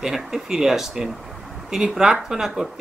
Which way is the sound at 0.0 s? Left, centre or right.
Centre.